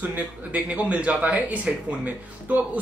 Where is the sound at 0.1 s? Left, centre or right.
Centre.